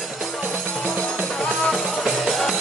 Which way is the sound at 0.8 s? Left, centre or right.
Centre.